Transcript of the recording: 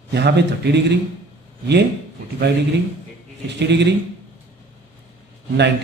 यहाँ पे 30 डिग्री, ये 45 degree, 60 degree, 90।